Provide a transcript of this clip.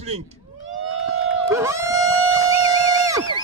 Link.